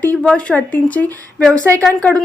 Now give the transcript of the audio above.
व शर्तींची व्यावसायिकांकडून.